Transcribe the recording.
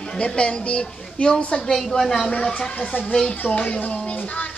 Depende. Yung sa grade 1 namin at saka sa grade 2, yung